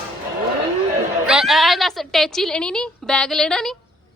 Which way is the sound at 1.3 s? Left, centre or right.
Centre.